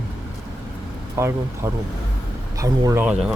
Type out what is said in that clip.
바로 바로 바로 올라가잖아.